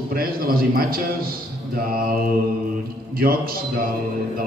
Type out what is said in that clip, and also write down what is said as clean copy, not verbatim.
Sorprès de les imatges dels llocs de.